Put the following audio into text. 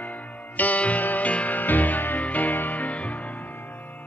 (no speech)